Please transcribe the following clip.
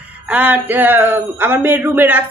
আর আমার মেয়ের রুমে রাখছি।